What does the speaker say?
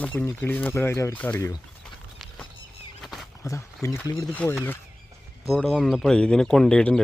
കുഞ്ഞിക്കിളി എന്നുള്ള കാര്യം അവർക്കറിയോ? അതാ കുഞ്ഞിക്കിളി ഇവിടുന്ന് പോയല്ലോ. അപ്പോൾ ഇവിടെ വന്നപ്പോഴേ ഇതിനെ കൊണ്ടുപോയിട്ടുണ്ട്.